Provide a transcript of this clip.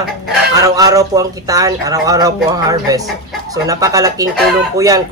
Araw-araw po ang kitaan, araw-araw po ang harvest. So napakalaking tulong po yan.